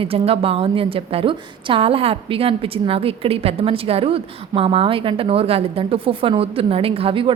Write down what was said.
నిజంగా బాగుంది అని చెప్పారు. చాలా హ్యాపీగా అనిపించింది నాకు. ఇక్కడ ఈ పెద్ద మనిషి గారు మా మామయ్య కంటే నోరు గాలిద్దంటూ ఫుఫ్ అని ఊదుతున్నాడు. ఇంకా అవి కూడా.